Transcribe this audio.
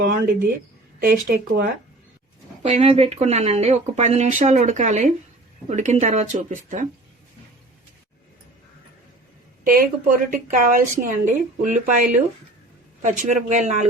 బాగుండిద్ది, టేస్ట్ ఎక్కువ. పొయ్యి మీద పెట్టుకున్నానండి. ఒక 10 నిమిషాలు ఉడకాలి. ఉడికిన తర్వాత చూపిస్తా. టేకు పొరుటికి కావాల్సినవి అండి ఉల్లిపాయలు, పచ్చిమిరపకాయలు 4.